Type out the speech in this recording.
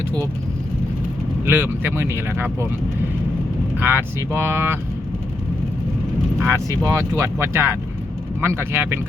YouTube เริ่มแต่มื้อนี้แหละครับผม อาจสิบ่จวดบ่จาด มันก็แค่เป็น